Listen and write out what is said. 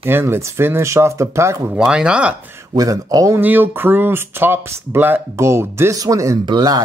And let's finish off the pack with, why not? With an Oneil Cruz Topps Black Gold. This one in black.